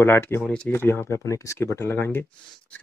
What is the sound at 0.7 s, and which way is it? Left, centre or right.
Speech, left.